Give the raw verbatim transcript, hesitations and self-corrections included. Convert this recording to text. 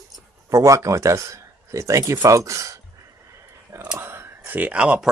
for walking with us. Say thank you, folks. See, I'm a person.